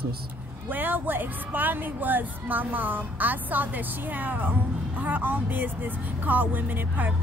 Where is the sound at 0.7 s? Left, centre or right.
Right.